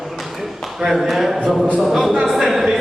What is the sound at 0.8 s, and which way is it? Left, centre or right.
Speech, centre.